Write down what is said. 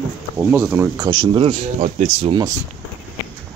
Olmaz zaten, o kaşındırır. Atletsiz olmaz.